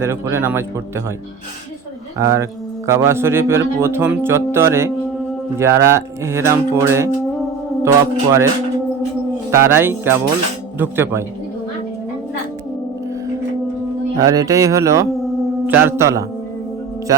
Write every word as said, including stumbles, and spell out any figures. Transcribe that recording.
উপরে নামাজ পড়তে হয়। আর কাবা শরীফের প্রথম চত্বরে যারা এহরাম পরে তওয়াফ করে তারাই কেবল ঢুকতে পায়। আর এটাই হলো চারতলা।